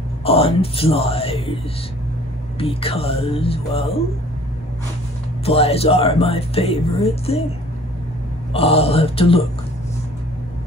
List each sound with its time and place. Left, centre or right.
0.2 s speech: centre
2.6 s speech: centre
5.4 s speech: centre
8.5 s speech: centre